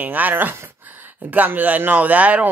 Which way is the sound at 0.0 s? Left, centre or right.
Right.